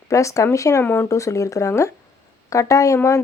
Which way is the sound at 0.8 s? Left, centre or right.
Left.